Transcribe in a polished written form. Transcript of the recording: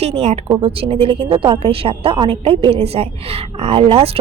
চিনি অ্যাড করবো। চিনি দিলে কিন্তু তরকারির স্বাদটা অনেকটাই বেড়ে যায়। আর লাস্ট